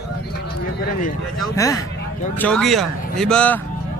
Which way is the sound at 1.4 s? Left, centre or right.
Centre.